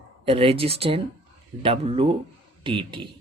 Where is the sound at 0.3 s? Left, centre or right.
Centre.